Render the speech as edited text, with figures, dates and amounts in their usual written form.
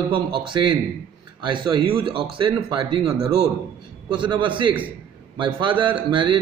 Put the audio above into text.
From oxen. I saw huge oxen fighting on the road. Question number 6. My father married.